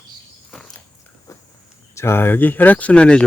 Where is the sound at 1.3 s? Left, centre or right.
Centre.